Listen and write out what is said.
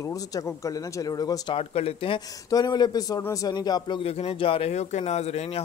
ज़रूर से चेकआउट कर लेना। चलिए वीडियो को स्टार्ट कर लेते हैं। तो आने वाले एपिसोड में यानी कि आप लोग देखने जा रहे हो कि नाज़रीन।